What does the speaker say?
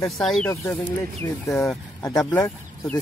Side of the winglets with a doubler. So this